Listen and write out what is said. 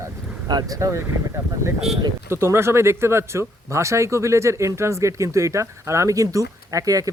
আচ্ছা। এটাও এগ্রিমেন্টে আপনার লেখা থাকে। তো তোমরা সবাই দেখতে পাচ্ছ ভাষা ইকো ভিলেজের এন্ট্রান্স গেট কিন্তু এটা, আর আমি কিন্তু একে একে।